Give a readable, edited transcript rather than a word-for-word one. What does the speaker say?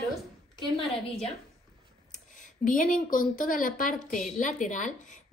Qué maravilla. Vienen con toda la parte lateral.